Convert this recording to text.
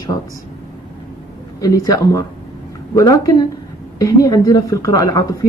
اللي تأمر. ولكن هني عندنا في القراءة العاطفية.